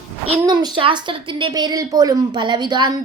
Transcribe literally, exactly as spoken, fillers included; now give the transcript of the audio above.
ഇന്നും ശാസ്ത്രത്തിന്റെ പേരിൽ പോലും പലവിധ.